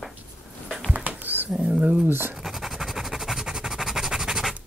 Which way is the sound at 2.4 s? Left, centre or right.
Centre.